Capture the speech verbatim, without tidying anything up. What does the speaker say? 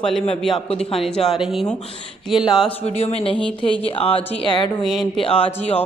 वाले मैं भी आपको दिखाने जा रही हूँ। ये लास्ट वीडियो में नहीं थे, ये आज ही ऐड हुए हैं, इन पे आज ही।